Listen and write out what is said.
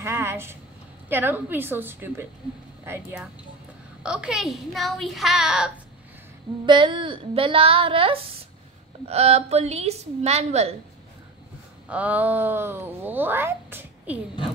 Hash. Yeah, that would be so stupid idea. Okay, now we have Belarus Police Manual. Oh, what in the